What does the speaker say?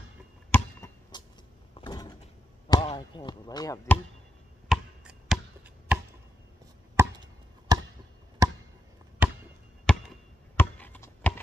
Oh, I can't lay up, dude.